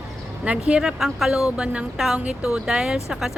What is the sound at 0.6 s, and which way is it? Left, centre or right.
Speech, centre.